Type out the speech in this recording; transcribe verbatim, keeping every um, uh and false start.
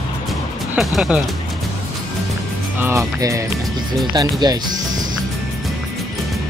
Oke, Masjid Sultan nih guys.